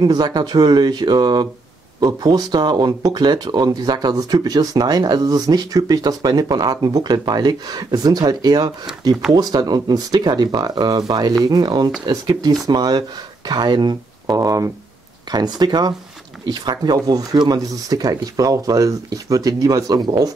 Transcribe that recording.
Gesagt natürlich Poster und Booklet, und ich sage, dass es typisch ist. Nein, also es ist nicht typisch, dass bei Nippon Art ein Booklet beilegt. Es sind halt eher die Poster und ein Sticker, die beilegen, und es gibt diesmal kein Sticker. Ich frage mich auch, wofür man diesen Sticker eigentlich braucht, weil ich würde den niemals irgendwo